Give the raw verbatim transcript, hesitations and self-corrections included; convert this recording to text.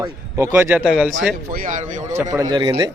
ఒక్కో జత కలిసి చెప్పడం జరిగింది.